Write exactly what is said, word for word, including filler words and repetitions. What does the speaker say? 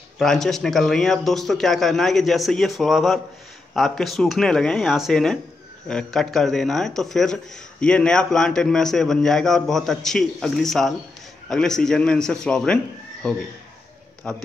Branches निकल रही हैं। अब दोस्तों क्या करना है कि जैसे ये फ्लावर आपके सूखने लगे हैं, यहाँ से इन्हें कट कर देना है, तो फिर ये नया प्लांट इनमें से बन जाएगा और बहुत अच्छी अगली साल अगले सीजन में इनसे फ्लावरिंग होगी। तो आप।